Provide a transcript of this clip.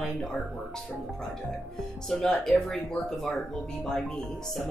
Artworks from the project. So not every work of art will be by me. Some